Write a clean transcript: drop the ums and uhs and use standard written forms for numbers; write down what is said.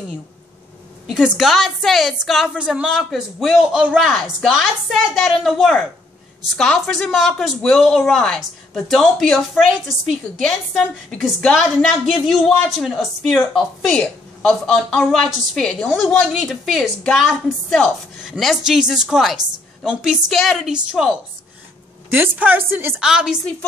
You. Because God said scoffers and mockers will arise. God said that in the word. Scoffers and mockers will arise. But don't be afraid to speak against them, because God did not give you, watchmen, a spirit of fear, of an unrighteous fear. The only one you need to fear is God himself, and that's Jesus Christ. Don't be scared of these trolls. This person is obviously full.